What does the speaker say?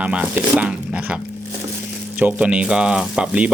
มาติดตั้งนะครับ โช้คตัวนี้ก็ปรับ